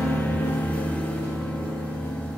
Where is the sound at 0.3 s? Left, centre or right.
Left.